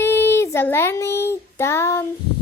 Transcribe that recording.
Зелений та.